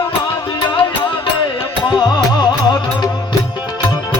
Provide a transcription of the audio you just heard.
વાંજિયા આવે અપાર.